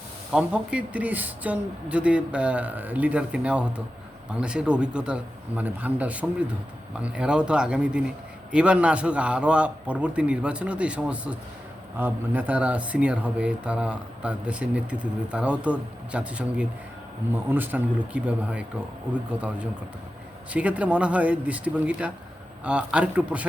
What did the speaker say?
কমপক্ষে 30 জন যদি লিডারকে নেওয়া হতো, বাংলাদেশের একটা অভিজ্ঞতার মানে ভান্ডার সমৃদ্ধ হতো। এরাও তো আগামী দিনে এবার না আসুক, আরও পরবর্তী নির্বাচনেও তো এই সমস্ত নেতারা সিনিয়র হবে, তারা তার দেশের নেতৃত্ব দেবে, তারাও তো জাতিসংঘের অনুষ্ঠানগুলো কীভাবে হয় একটা অভিজ্ঞতা অর্জন করতে পারে। সেক্ষেত্রে মনে হয় দৃষ্টিভঙ্গিটা আরেকটু প্রসারিত।